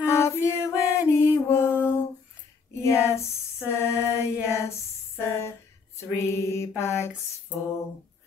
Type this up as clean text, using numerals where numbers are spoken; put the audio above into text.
Have you any wool? Yes, sir, yes, sir, 3 bags full.